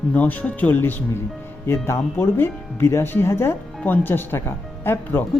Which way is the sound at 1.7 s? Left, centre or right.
Left.